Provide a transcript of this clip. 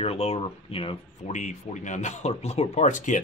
Lower, $40, $49 blower parts kit.